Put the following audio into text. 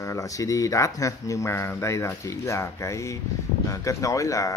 Là CD DAT ha, nhưng mà đây là chỉ là cái kết nối là.